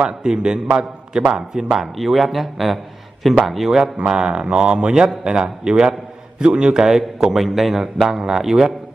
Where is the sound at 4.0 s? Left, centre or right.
Right.